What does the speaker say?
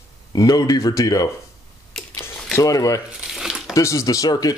No divertido. So anyway, this is the circuit.